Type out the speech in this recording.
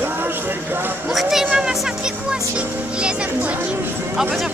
Ух ты, мама, смотри, ослик. Или это конь? А потом.